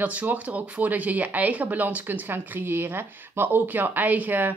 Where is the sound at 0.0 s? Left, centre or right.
Right.